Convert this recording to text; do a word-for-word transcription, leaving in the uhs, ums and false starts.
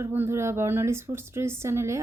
বন্ধুরা, বর্ণালী sports stories চ্যানেলে।